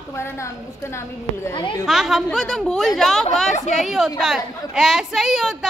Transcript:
तुम्हारा नाम, उसका नाम ही भूल गए। हाँ, हमको तुम भूल जाओ, बस यही होता है, ऐसा ही होता।